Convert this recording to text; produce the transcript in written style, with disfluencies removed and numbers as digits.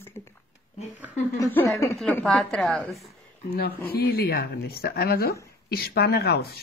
Schau wie Kleopatra aus. Noch viele Jahre nicht. So, einmal so. Ich spanne raus.